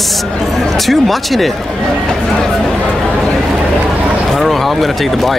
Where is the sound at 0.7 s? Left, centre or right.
Centre.